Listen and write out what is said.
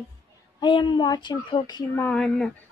I am watching Pokemon.